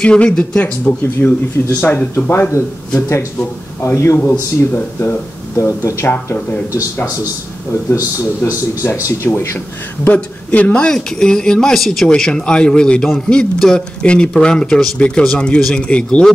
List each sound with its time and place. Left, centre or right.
0.0 s speech: centre
1.9 s speech: left
3.8 s speech: left
5.6 s speech: left
9.0 s speech: left
10.0 s a man's voice: left